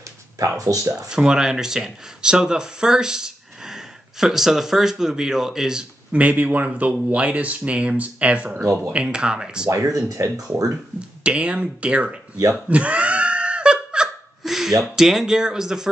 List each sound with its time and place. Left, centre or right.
0.6 s speech: right
1.0 s speech: centre
6.1 s speech: right
9.9 s speech: right
11.0 s speech: centre
12.6 s laughter: centre
14.0 s hiccup: centre
14.8 s speech: centre